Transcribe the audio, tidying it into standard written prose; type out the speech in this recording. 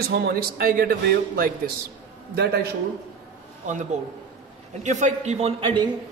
Harmonics, I get a wave like this that I showed on the board. And if I keep on adding